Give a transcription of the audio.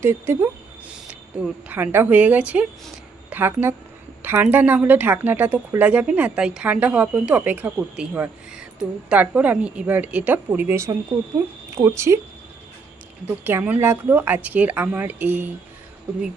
দেবো। তো ঠান্ডা হয়ে গেছে। ঢাকনা ঠান্ডা না হলে ঢাকনাটা তো খোলা যাবে না, তাই ঠান্ডা হওয়া পর্যন্ত অপেক্ষা করতেই হয়। তো তারপর আমি এবার এটা পরিবেশন করছি। তো কেমন লাগলো আজকের আমার এই রুই?